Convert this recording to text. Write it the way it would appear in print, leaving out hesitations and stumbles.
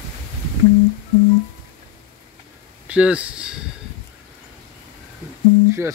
Just